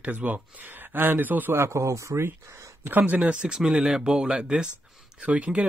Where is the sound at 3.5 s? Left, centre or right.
Centre.